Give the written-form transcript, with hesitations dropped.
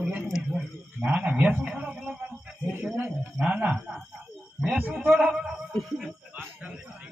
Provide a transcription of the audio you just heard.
ના ના, વેસું થોડો. ના ના, વેસું થોડો.